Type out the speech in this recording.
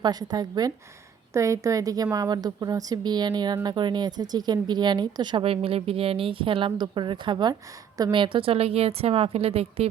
পাশে থাকবেন। তো এই তো এদিকে মা আবার দুপুরে হচ্ছে বিরিয়ানি রান্না করে নিয়েছে, চিকেন বিরিয়ানি। তো সবাই মিলে বিরিয়ানি খেলাম দুপুরের খাবার। তো মেয়ে তো চলে গিয়েছে মাহফিলে, দেখতেই।